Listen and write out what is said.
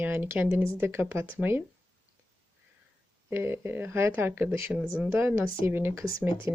Yani kendinizi de kapatmayın. Hayat arkadaşınızın da nasibini, kısmetini.